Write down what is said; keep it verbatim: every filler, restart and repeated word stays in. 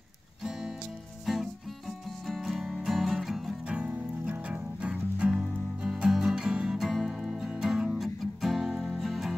(no speech)